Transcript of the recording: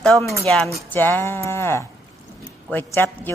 ต้มยำจ้า ก๋วยจั๊บ